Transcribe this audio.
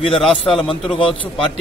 వివిధ రాష్ట్రాల మంత్రులు కావచ్చు, పార్టీ.